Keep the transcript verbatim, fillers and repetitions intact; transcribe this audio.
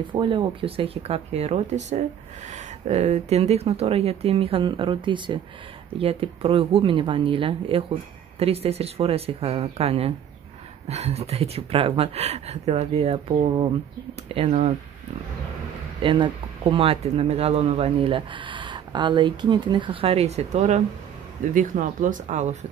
Φόλια, όποιος έχει κάποια ερώτηση. Ε, την δείχνω τώρα γιατί με είχαν ρωτήσει για την προηγούμενη βανίλια. Έχω τρεις-τέσσερις φορές είχα κάνει τέτοιο πράγμα, δηλαδή από ένα, ένα κομμάτι να μεγαλώνω βανίλια. Αλλά εκείνη την είχα χαρίσει. Τώρα δείχνω απλώς άλλο.